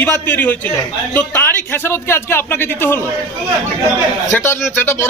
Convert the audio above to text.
বিবাদ তৈরি হয়েছিল, তো তারই খেসারতকে আজকে আপনাকে দিতে হলো। সেটা বড়।